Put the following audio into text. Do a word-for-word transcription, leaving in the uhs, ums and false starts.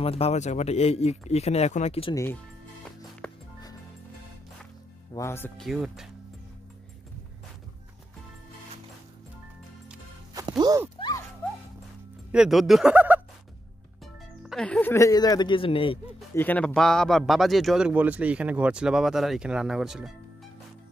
আমাদের বাবার জায়গা, বাট এই এখানে এখন আর কিছু নেই। Wow, so cute. এটা দূর এই জায়গাতে কিছু নেই। এখানে বাবা বাবা যে যতটুকু বলেছিল এখানে ঘর ছিল, বাবা তারা এখানে রান্না করছিল।